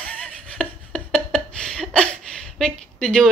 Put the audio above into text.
Did you